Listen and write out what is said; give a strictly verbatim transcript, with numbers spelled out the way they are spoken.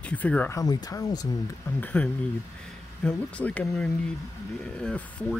To figure out how many tiles I'm, I'm gonna need. And it looks like I'm gonna need yeah, four.